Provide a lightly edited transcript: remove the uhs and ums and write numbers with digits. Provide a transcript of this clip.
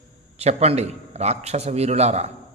చెప్పండి రాక్షస వీరులారా.